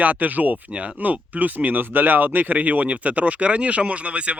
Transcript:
5 жовтня. Ну, плюс-мінус. Для одних регіонів це трошки раніше можна висівати.